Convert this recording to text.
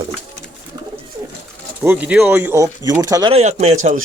Bu gidiyor o yumurtalara yatmaya çalışıyor.